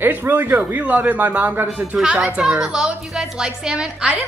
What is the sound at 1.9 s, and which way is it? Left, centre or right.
A woman's voice, centre.